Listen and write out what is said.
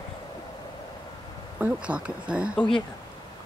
It looks like it's there. Oh, yeah.